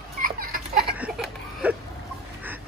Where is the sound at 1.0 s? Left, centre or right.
Centre.